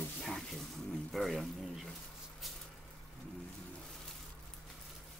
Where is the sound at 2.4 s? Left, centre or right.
Centre.